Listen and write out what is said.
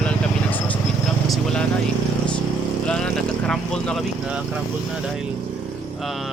Lang kami ng source of income kasi wala na eh. Halos wala na, nagka-crumble na kami, nagka-crumble na dahil.